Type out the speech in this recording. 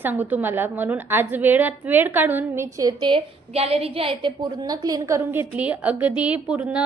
सांगू तुम्हाला. म्हणून आज वेळात वेळ काढून मी ते गॅलरी जे आहे ते पूर्ण क्लीन करून घेतली, अगदी पूर्ण.